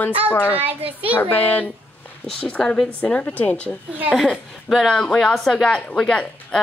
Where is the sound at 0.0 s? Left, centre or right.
Left.